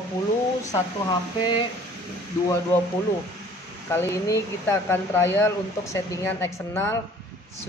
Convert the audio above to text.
1 HP 220. Kali ini kita akan trial untuk settingan eksternal.